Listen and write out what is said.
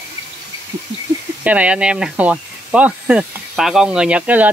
Cái này anh em nào mà có bà con người Nhật cái lên.